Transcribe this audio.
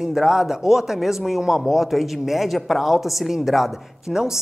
Cilindrada ou até mesmo em uma moto aí de média para alta cilindrada, que não